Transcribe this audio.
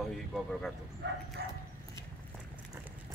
Wabarakatuh.